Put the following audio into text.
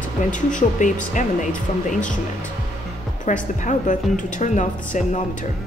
When two short beeps emanate from the instrument, press the power button to turn off the salinometer.